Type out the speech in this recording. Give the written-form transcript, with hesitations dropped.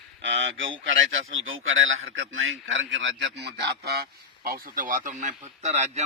गहू काढायचा असेल, गहू काढायला हरकत नाही, कारण की राज्यात मध्ये आता पावसाचं वातावरण नाही. फक्त राज्या.